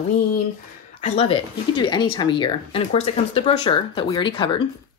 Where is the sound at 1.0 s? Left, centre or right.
Left.